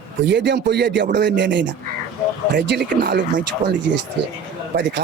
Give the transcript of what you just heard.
పోయేదేం పోయేది ఎవడమే నేనైనా ప్రజలకి నాలుగు మంచి పనులు చేస్తే 10.